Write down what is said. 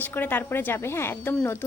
করে তারপরে যাবে। হ্যাঁ, একদম নতুন।